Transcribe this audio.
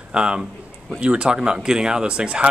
You were talking about getting out of those things.